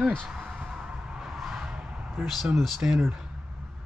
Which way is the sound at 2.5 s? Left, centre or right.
Centre.